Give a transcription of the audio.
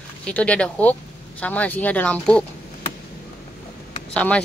Situ dia ada hook, sama di sini ada lampu. Sama.